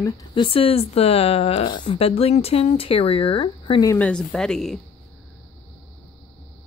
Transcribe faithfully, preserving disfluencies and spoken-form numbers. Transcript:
This is the Bedlington Terrier. Her name is Betty.